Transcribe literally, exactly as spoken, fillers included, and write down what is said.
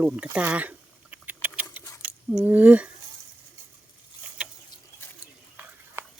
หลุ่นกระตา เออ